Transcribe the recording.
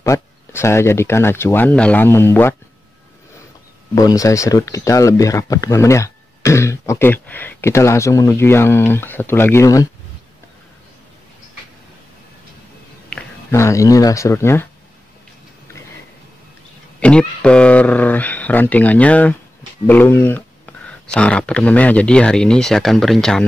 Dapat saya jadikan acuan dalam membuat bonsai serut kita lebih rapat teman-teman ya. Oke, kita langsung menuju yang satu lagi teman. Nah, inilah serutnya. Ini perrantingannya belum sangat rapat teman-teman ya. Jadi hari ini saya akan berencana.